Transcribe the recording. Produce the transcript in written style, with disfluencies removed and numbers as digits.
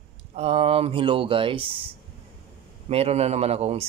Hello guys. Meron na naman akong